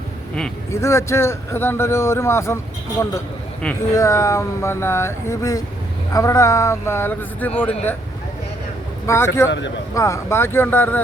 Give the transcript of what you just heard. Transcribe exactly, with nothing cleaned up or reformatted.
ഉം. ഇത് വെച്ച് ഏതാണ്ടൊരു ഒരു മാസം കൊണ്ട് ഈ ആ, പിന്നെ ഇ ബി അവരുടെ ആ ഇലക്ട്രിസിറ്റി ബോർഡിന്റെ ബാക്കി ആ ബാക്കിയുണ്ടായിരുന്ന.